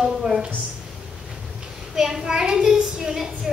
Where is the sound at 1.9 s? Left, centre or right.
Centre.